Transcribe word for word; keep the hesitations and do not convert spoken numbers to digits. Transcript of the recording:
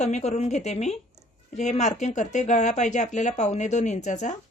कमी करून घेते मी, म्हणजे हे मार्किंग करते. गळा पाहिजे आपल्याला पावणे दोन इंचाचा.